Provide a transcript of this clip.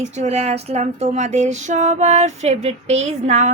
চলে আসলাম তোমাদের সবার ফেভারিট পেজ। নাও।